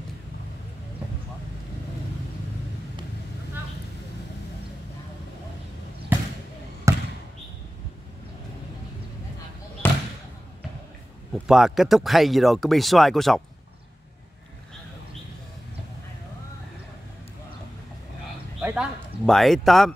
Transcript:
Một pha kết thúc hay gì rồi của biên số 2 của Sọc. 7-8. 7-8.